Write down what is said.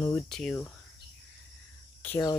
Mood to kill.